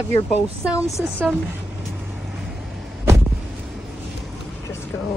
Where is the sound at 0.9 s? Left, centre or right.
Centre.